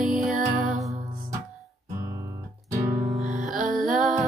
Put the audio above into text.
Else. I love.